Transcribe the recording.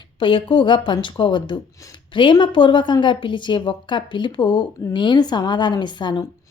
ఎక్కువగా పంచుకోవద్దు. ప్రేమపూర్వకంగా పిలిచే ఒక్క పిలుపు నేను సమాధానమిస్తాను.